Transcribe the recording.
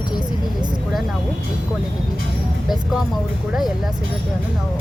JCB list ಕೂಡ ನಾವು ಇಟ್ಕೊಂಡಿದ್ದೀವಿ. ಬೆಸ್ಕಾಮ್ ಅವರು ಕೂಡ ಎಲ್ಲ ಸಿದ್ಧತೆಯನ್ನು ನಾವು.